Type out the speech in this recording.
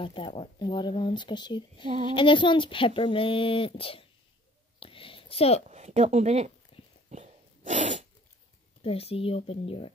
Got that one watermelon squishy. Yeah. And this one's peppermint. So don't open it. Gracie, you opened your.